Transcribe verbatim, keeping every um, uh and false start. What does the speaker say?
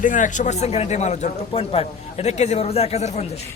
একশো percent guarantee মালের জন্য two point five. এটা কেজি পড়বে এক হাজার পঞ্চাশ।